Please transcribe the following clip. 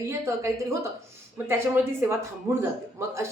येतं, काहीतरी होतं, मग त्याच्यामुळे ती सेवा थांबून जाते. मग.